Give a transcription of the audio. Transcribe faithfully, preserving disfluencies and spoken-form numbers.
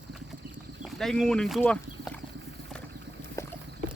ได้งูหนึ่งตัว